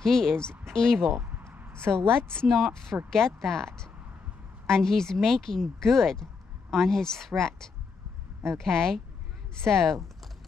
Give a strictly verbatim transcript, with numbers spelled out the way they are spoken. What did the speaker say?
He is evil. So let's not forget that. And he's making good on his threat. Okay? So.